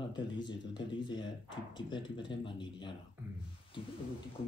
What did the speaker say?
အသက်40ဆိုအသက်40ကဒီဘက်ထဲမှာနေနေရတာ။ဒီ